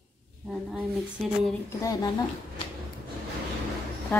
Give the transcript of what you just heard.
ᱟᱨ ᱱᱚᱜᱼᱚᱭ ᱢᱤᱠᱥᱤ ᱨᱮᱧ ᱨᱤᱫ ᱠᱮᱫᱟ ᱮᱱᱟᱱᱚᱜ᱾